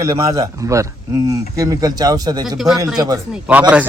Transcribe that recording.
माझा. केमिकलच्या औषधाचे भरेलच्या भरेल. वापरायचं.